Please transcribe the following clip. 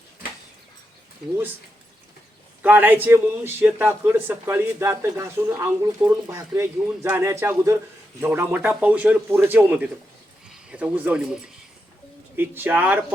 ऊस काढायचे म्हणून शेताकड सकाळी दात घासून आंघोळ करून भाकऱ्या घेऊन जाण्याच्या अगोदर एवढा मोठा पाऊस येईल, पुरच येऊ म्हणते. ह्याचा ऊस जाऊन म्हणते. हे चार.